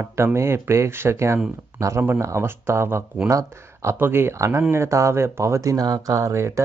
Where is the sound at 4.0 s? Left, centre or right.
Right.